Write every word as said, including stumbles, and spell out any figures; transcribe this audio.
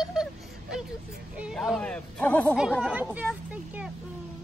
I'm just scared. Now I have two I want Jeff to get me.